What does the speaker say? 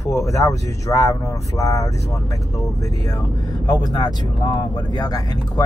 Because I was just driving on the fly. I just want to make a little video. Hope it's not too long, but if y'all got any questions,